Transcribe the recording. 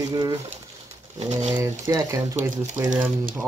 Figure. And yeah, I can't wait to display them.